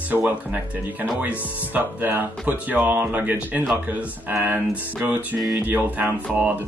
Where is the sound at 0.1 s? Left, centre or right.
Right.